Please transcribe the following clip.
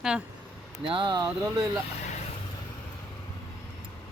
ಯಾವುದ್ರಲ್ಲೂ ಇಲ್ಲ.